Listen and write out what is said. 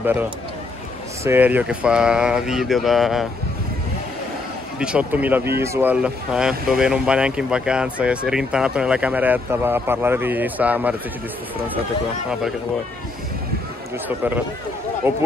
Serio che fa video da 18.000 visual, dove non va neanche in vacanza, che si è rintanato nella cameretta, va a parlare di Summer, di queste stronzate qua. No, perché voi, giusto per. Oppure.